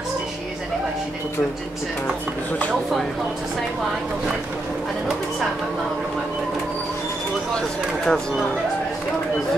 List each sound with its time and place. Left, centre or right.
7.5 s speech: centre